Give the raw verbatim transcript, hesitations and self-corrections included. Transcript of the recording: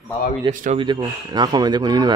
बाबा भी जस्ट अभी देखो आंखों में देखो नींद।